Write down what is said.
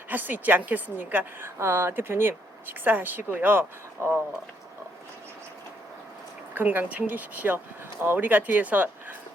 할 수 있지 않겠습니까? 대표님 식사하시고요. 건강 챙기십시오. 우리가 뒤에서.